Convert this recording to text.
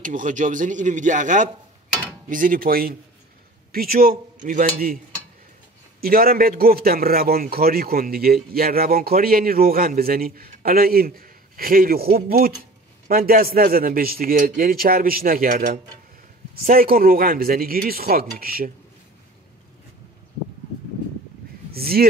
که می‌خوای جا بزنی اینو می‌دی عقب، می‌زنی پایین، پیچو می‌بندی. اینا رو بهت گفتم روانکاری کن دیگه، یعنی روانکاری یعنی روغن بزنی. الان این خیلی خوب بود، من دست نزدم بهش دیگه، یعنی چربش نکردم. سعی کن روغن بزنی، گریز خاک می‌کشه. زیر.